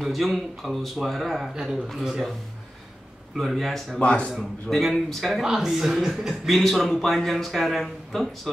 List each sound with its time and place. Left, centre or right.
0.0 s speech: centre
1.5 s speech: centre
3.3 s speech: centre
3.9 s speech: left
4.4 s speech: centre
5.4 s speech: centre
6.5 s speech: centre